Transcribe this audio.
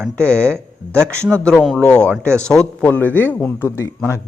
అంటే దక్షిణ ధ్రువంలో, అంటే సౌత్ పోల్ ఇది ఉంటుంది. మనకు.